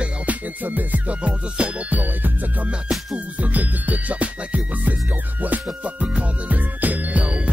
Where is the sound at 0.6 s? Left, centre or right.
Right.